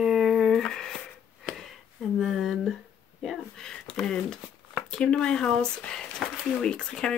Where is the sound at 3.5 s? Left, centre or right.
Centre.